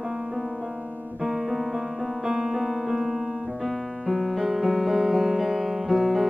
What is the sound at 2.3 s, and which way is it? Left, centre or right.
Music, centre.